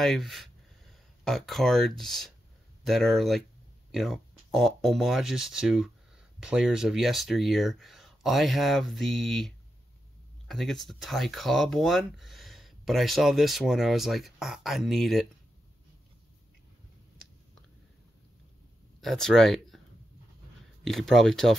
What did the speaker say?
Five cards that are like, you know, homages to players of yesteryear. I have the, I think it's the Ty Cobb one, but I saw this one, I was like, I need it. That's right. You could probably tell.